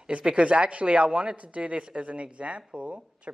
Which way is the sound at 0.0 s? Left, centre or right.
Right.